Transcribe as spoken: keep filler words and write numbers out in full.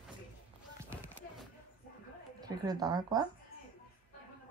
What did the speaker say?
그래, 그래 나갈 거야?